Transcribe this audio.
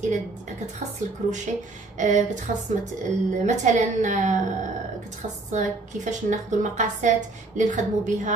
كتخص الكروشيه، كتخص مثلا كتخص كيفاش ناخذ المقاسات اللي نخدموا بها.